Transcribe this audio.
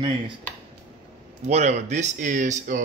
Names. Whatever. This is